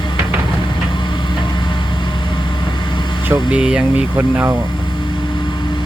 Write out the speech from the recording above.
โชคดียังมีคนเอา